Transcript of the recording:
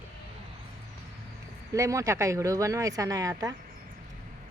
लय मोठा काही व्हिडिओ बनवायचा नाही आता.